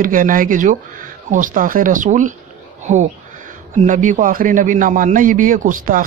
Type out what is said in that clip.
कहना है कि जो गुस्ताख़ रसूल हो। नबी को आखिरी नबी ना मानना ये भी एक गुस्ताख।